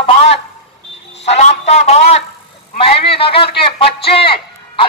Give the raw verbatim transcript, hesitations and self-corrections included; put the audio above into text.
बाद सलामताबाद महवी नगर के बच्चे।